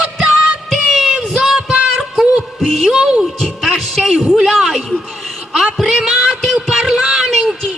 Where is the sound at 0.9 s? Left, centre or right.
Centre.